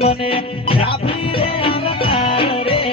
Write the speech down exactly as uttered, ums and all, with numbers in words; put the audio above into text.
મને જાફરી રે આવકાર રે.